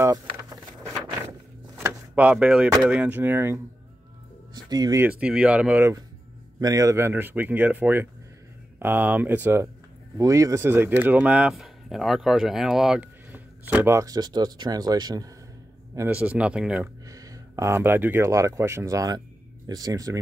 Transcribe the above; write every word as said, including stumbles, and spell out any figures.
Up. Bob Bailey at Bailey Engineering, Stevie at Stevie Automotive, many other vendors. We can get it for you. Um, it's a, I believe this is a digital M A F, and our cars are analog, so the box just does the translation, and this is nothing new. Um, but I do get a lot of questions on it. It seems to be